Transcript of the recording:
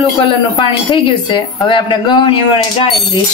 Blue કલરનું પાણી થઈ ગયું છે. હવે આપણે ગળણી વડે ગાળી લઈશું.